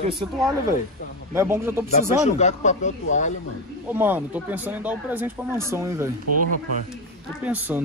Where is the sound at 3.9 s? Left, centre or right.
Centre.